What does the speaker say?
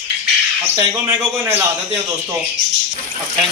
अब tango mango को नहला देते हैं दोस्तों। अब।